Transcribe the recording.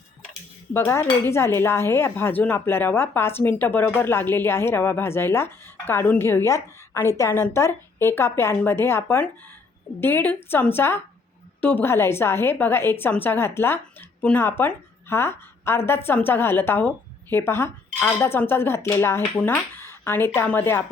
बघा, रेडी झालेला आहे भाजून आपला रवा. 5 मिनटं बरोबर लागलेली आहे रवा भाजायला. काढून घेऊयात आणि त्यानंतर एका पॅनमध्ये आपण 1.5 चमचा तूप घालायचा आहे. बघा, 1 चमचा घातला, पुन्हा आपण हा अर्धाच चमचा घालत आहोत. हे पहा, अर्धा चमचाच घातलेला आहे पुन्हा. आणि त्यामध्ये आपण